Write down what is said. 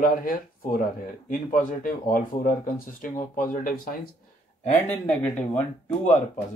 Are here, 4 are here. In positive, all 4 are consisting of positive signs, and in negative 1, 2 are positive.